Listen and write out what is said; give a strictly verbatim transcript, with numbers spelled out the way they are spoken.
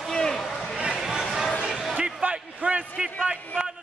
Keep fighting, Chris. Keep fighting by the